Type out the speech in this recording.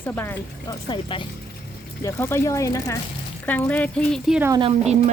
ศบาลก็ใส่ไป เดี๋ยวเขาก็ย่อยนะคะ ครั้งแรกที่เรานำดินมา